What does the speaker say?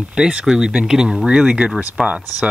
Basically, we've been getting really good response.